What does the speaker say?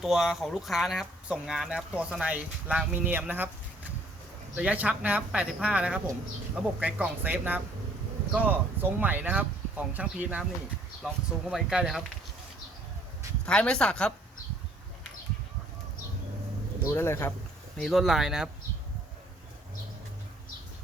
ตัวของลูกค้านะครับ ส่งงานนะครับ ตัวสไนรางมีเนียมนะครับ ระยะชักนะครับ 85 นะครับผม ระบบไกลกล่อง safe นะครับ ก็ทรงใหม่นะครับของช่างพีทนะครับนี่ลองซูมเข้าไปใกล้เลยครับ ท้ายไม้สักครับ ดูได้เลยครับ นี่ลวดลายนะครับ